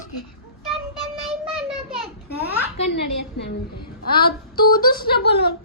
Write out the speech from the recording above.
नाही म्हणत. कन्नड येत नाही म्हणते. तू दुसरं बनव.